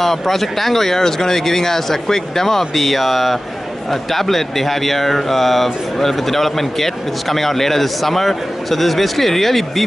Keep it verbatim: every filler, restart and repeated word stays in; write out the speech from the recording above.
Uh, Project Tango here is going to be giving us a quick demo of the uh, uh, tablet they have here uh, with the development kit, which is coming out later this summer. So this is basically a really beefy